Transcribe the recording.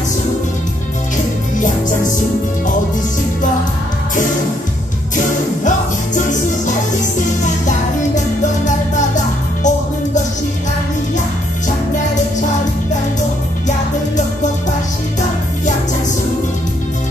그 약장수 어디 있을까? 그 약장수 어디 있을까? 날이면 또 날마다 오는 것이 아니야. 장날에 자리 깔고 약을 놓고 마시던 약장수.